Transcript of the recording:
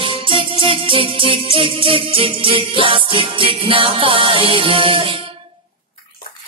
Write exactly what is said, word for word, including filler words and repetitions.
Tick tick tick tick tick tick tick tick, plastic टिक ना पाए रे।